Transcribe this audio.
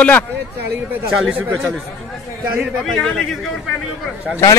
बोला? 40 रुपए, 40 रुपए, 40 रुपए। 40 रुपए।